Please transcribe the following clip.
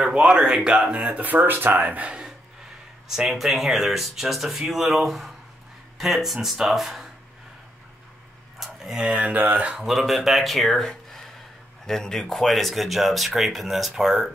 Water had gotten in it the first time. Same thing here. There's just a few little pits and stuff. And a little bit back here. I didn't do quite as good job scraping this part,